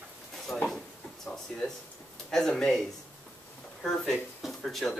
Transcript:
So see this? Has a maze. Perfect for children.